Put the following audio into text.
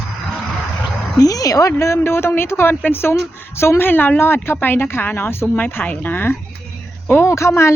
นี่โอ้ลืมดูตรงนี้ทุกคนเป็นซุ้มซุ้มให้เราลอดเข้าไปนะคะเนาะซุ้มไม้ไผ่นะ โอ้เข้ามา